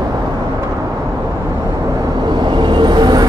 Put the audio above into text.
(no speech)